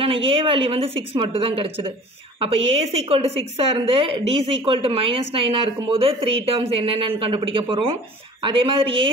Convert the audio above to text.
ஆனால் A value வந்து 6 மட்டும் தான் கிடச்சிது. அப்போ ஏ ஈக்குவல் டு 6ஆக இருந்து D equal to -9ஆக இருக்கும்போது 3 டேர்ம்ஸ் என்னென்னு கண்டுபிடிக்க போகிறோம். அதே மாதிரி ஏ.